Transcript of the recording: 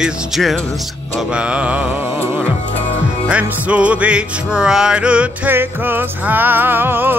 Is jealous about, and so they try to take us out.